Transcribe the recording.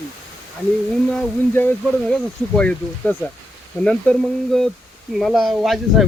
आणि ऊन ऊन ज्यावेळेस पडत ना, कसं सुकवा येतो तसा. मग नंतर मग मला वाजे साहेब.